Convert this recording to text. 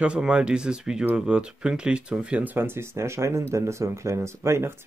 Ich hoffe mal, dieses Video wird pünktlich zum 24. erscheinen, denn das soll ein kleines Weihnachtsvideo.